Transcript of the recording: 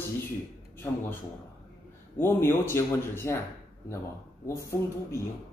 积蓄全部给我输光了。我没有结婚之前，你知道不？我逢赌必赢。